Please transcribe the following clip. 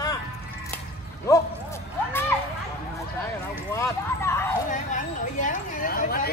Lúc. Hai trái rồi đâu quên.